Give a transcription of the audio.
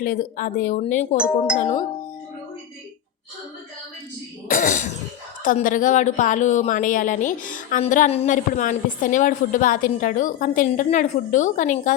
లేదు. ఆ దేవుణ్ణి కోరుకుంటున్నాను తొందరగా వాడు పాలు మానేయాలని. అందరూ అంటున్నారు ఇప్పుడు మానిపిస్తేనే వాడు ఫుడ్ బాగా తింటాడు, కానీ తింటున్నాడు ఫుడ్, కానీ ఇంకా.